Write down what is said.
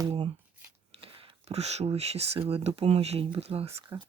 Прошу вищі сили, допоможіть, будь ласка.